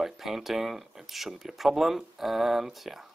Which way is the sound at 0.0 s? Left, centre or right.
Centre.